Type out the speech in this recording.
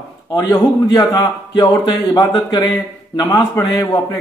और यह हुक्म दिया था कि औरतें इबादत करें, नमाज पढ़ें, वो अपने।